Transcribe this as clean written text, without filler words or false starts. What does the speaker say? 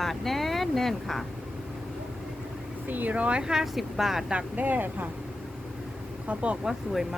าทแน่นๆค่ะ 450 บาทดักแด้ค่ะ เขาบอกว่าสวยมาก